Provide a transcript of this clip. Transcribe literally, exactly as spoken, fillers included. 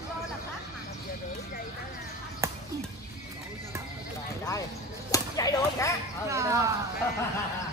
Đây. Chạy được không cả?